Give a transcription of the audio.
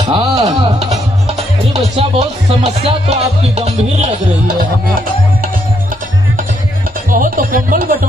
हाँ। अरे बच्चा, बहुत समस्या तो आपकी गंभीर लग रही है हमें। बहुत तो कंबल बटो।